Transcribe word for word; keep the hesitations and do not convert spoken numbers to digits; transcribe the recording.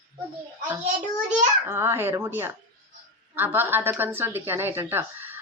ആ, ഹെയർ മുടിയാ. അപ്പൊ അതൊക്കെ ഒന്ന് ശ്രദ്ധിക്കാനായിട്ട് കേട്ടോ.